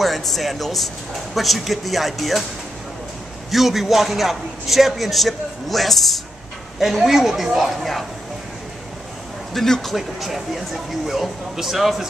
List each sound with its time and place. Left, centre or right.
0.0 s a man's voice: centre
3.5 s a man's voice: centre
9.5 s a man's voice: centre